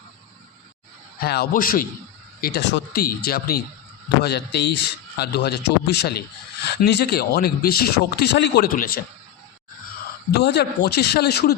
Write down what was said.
হ্যাঁ, অবশ্যই এটা সত্যি যে আপনি 2023 আর 2024 সালে নিজেকে অনেক বেশি শক্তিশালী করে তুলেছেন। 2025 সালের শুরু।